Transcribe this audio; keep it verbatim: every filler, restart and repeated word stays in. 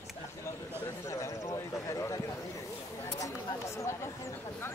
Tres cero han aguantado, pero ahora ya.